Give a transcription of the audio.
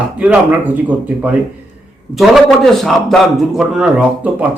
আত্মীয়রা আপনার ক্ষতি করতে পারে। জলপথে সাবধান, দুর্ঘটনা, রক্তপাত।